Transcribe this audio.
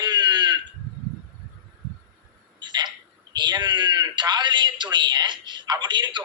என் காதலிய துணிய அப்படி இருக்க.